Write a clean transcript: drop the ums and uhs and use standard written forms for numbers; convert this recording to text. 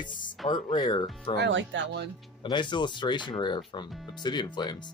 Art rare from... I like that one. A nice illustration rare from Obsidian Flames.